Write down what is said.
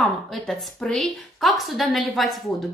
Этот спрей, как сюда наливать воду?